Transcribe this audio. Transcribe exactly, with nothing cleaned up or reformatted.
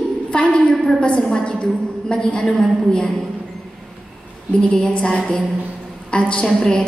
Finding your purpose in what you do, maging ano man po yan. Binigay yan sa atin. At syempre,